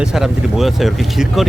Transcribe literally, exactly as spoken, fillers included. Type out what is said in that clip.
사람들이 모여서 이렇게 길거리.